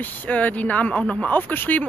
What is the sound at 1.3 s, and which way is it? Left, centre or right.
Speech, left.